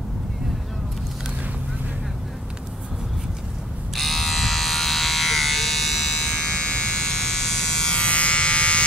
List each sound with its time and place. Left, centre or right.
3.9 s electric shaver: centre
6.2 s electric shaver: centre